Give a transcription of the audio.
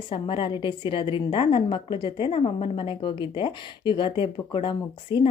Summer holidays ಇರೋದ್ರಿಂದ ನನ್ನ ಮಕ್ಳ ಜೊತೆ ನಮ್ಮ ಅಮ್ಮನ ಮನೆಗೆ ಹೋಗಿದ್ದೆ. ಯುಗಾದಿ ಹಬ್ಬ ಕೂಡ ಮುಗಿಸಿ.